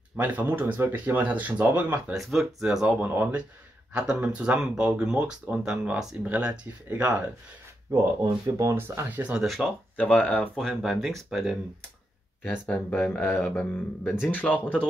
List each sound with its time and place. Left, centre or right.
0.2 s speech: right
2.1 s speech: centre
3.0 s speech: right
7.9 s speech: right
8.7 s speech: right
9.4 s speech: centre
9.9 s speech: centre
10.5 s speech: centre
12.9 s speech: left
14.0 s speech: centre
14.3 s speech: left